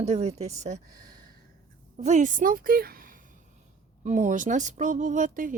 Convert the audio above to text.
Дивитися. Висновки можна спробувати.